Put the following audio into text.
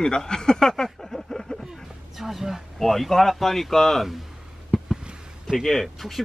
좋아, 좋아. 와, 이거 하나 까니까 되게 푹신.